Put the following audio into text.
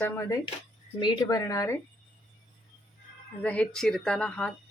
त्यामध्ये मीठ भरणार आहे. माझा हे चिरताना हात.